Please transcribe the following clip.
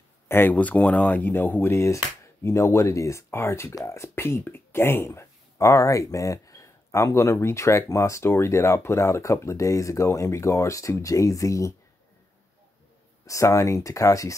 Hey, what's going on? You know who it is. You know what it is. All right, you guys, peep game. All right, man. I'm going to retract my story that I put out a couple of days ago in regards to Jay-Z signing Tekashi.